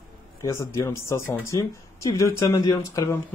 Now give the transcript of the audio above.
القياسات ديالهم 6 سنتيم، تيبداو الثمن ديالهم تقريبا.